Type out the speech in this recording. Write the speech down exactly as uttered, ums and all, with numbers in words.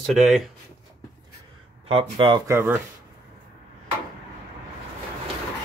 Today, pop valve cover.